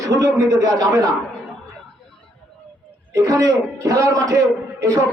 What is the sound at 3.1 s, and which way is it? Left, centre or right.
A man's voice, right.